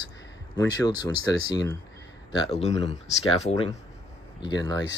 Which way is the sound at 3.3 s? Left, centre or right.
Left.